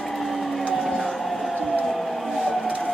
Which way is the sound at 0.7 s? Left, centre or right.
Centre.